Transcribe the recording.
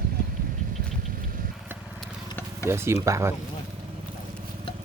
เดี๋ยวชิมปลาก่อน